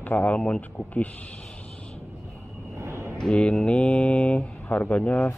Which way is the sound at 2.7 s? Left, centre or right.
Right.